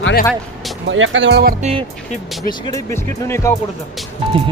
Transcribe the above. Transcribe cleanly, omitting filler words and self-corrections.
आणि हाय मग एखाद्या वेळा वाटते की बिस्किट बिस्किट नेऊन एकावं कुठं.